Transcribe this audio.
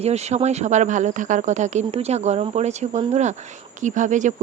পুজোর সময় সবার ভালো থাকার কথা, কিন্তু যা গরম পড়েছে বন্ধুরা, কিভাবে যে।